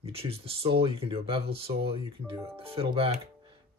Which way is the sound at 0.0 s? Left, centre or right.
Centre.